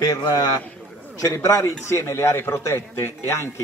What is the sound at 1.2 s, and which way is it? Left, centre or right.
A man's voice, left.